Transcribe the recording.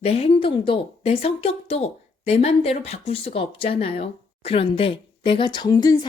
내 행동도 내 성격도 내 맘대로 바꿀 수가 없잖아요. 그런데 내가 정든